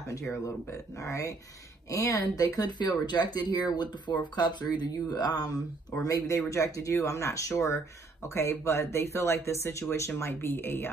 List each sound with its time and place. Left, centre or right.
0.1 s speech: left
6.0 s speech: left